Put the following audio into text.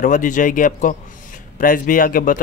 करवा दी जाएगी आपको। प्राइस भी आगे बता।